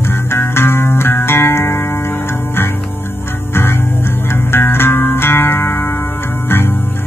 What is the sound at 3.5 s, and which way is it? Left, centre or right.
Music, left.